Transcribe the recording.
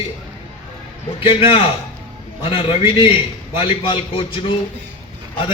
ముఖ్యంగా మన రవిని వాలీబాల్ కోచ్ను.